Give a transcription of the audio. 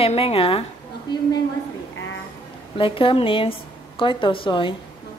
咩名啊？我叫名我是啊。你今年幾多歲？我。